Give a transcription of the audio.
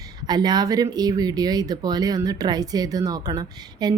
എല്ലാവരും ഈ വീഡിയോ ഇതുപോലെ ഒന്ന് ട്രൈ ചെയ്ത് നോക്കണം.